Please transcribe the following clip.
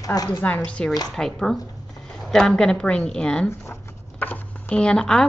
of designer series paper that I'm going to bring in. And I